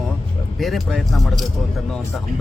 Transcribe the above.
ಬೇರೆ ಪ್ರಯತ್ನ ಮಾಡಬೇಕು ಅಂತ ಅನ್ನುವಂಥ.